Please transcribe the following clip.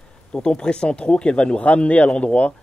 dont on pressent trop qu'elle va nous ramener à l'endroit.